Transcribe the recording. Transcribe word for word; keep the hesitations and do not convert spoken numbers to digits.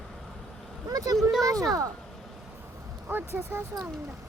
엄마, 쟤 물 마셔. 어, 쟤 세수한다.